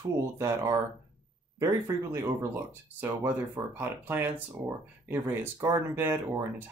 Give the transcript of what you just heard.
Tool that are very frequently overlooked. So whether for potted plants or a raised garden bed or an